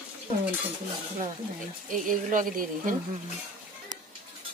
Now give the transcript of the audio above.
এইগুলো আগে দিয়ে দিই। হ্যাঁ।